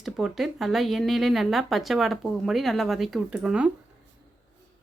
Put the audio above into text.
போட்டு நல்லா எண்ணெயிலே நல்லா பச்சை வாடை போகும்படி நல்லா வதக்கி விட்டுக்கணும்.